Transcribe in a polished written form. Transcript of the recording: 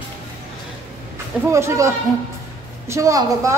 If where she go, she want to go back.